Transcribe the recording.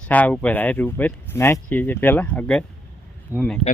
સા ઉપર હાર ઉપર નાખીએ છીએ પહેલાં અગર હું ને.